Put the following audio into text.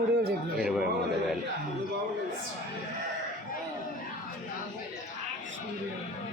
23,000.